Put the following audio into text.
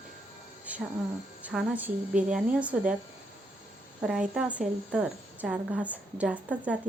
छान अशी बिर्याणी असू द्यात, रायता असेल तर चार घास जास्तच जातील.